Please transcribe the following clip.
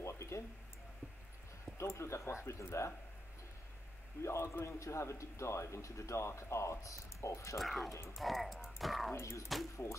Begin. Don't look at what's written there. We are going to have a deep dive into the dark arts of shellcoding. We'll use brute force.